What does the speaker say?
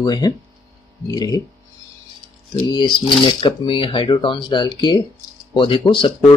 हुए हैं, ये रहे। तो ये इसमें नेट कप में हाइड्रोटॉन्स डाल के पौधे को सपोर्ट।